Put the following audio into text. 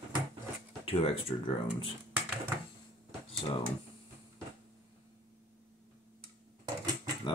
Two extra drones. So that